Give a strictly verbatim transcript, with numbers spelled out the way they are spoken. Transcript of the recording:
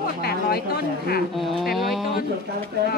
แปดร้อยต้นค่ะ อ๋อ แปดร้อยต้น